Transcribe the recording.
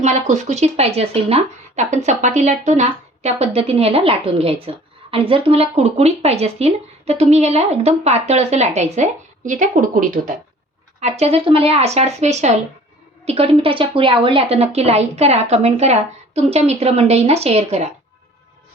तुम्हाला खुसखुशीत पाहिजे असेल ना, तर आपण चपाती लाटतो ना त्या पद्धतीने ह्याला लाटून घ्यायचं. आणि जर तुम्हाला कुडकुडीत पाहिजे असतील तर तुम्ही ह्याला एकदम पातळ असं लाटायचं आहे, म्हणजे त्या कुडकुडीत होतात. आजच्या जर तुम्हाला या आषाढ स्पेशल तिखट मिठाच्या पुऱ्या आवडल्या तर नक्की लाईक करा, कमेंट करा, तुमच्या मित्रमंडळींना शेअर करा.